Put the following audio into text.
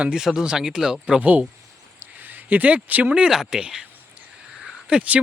संधी साधून सांगितलं, प्रभू, इथे एक चिमणी राहते. तर.